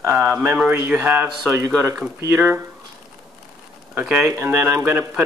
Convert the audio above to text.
memory you have. So you go to computer, okay, and then I'm gonna put